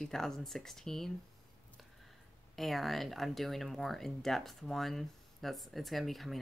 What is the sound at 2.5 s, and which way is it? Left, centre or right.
Speech, centre.